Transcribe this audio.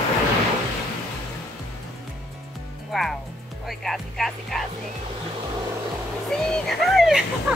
Wow. Ay, casi, casi, casi. Sí, ay.